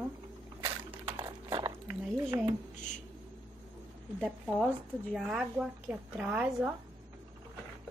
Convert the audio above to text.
Olha aí, gente. O depósito de água aqui atrás, ó.